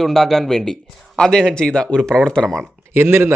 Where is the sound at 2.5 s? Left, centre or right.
Right.